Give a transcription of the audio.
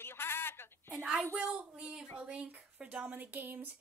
And I will leave a link for Dominic Games.